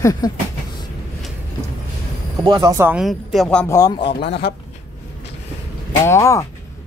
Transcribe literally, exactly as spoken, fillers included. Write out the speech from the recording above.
ขบวนสองสองเตรียมความพร้อมออกแล้วนะครับ อ๋อ